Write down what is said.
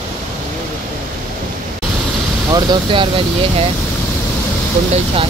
और दोस्तों यार ये है कुंडल शाही।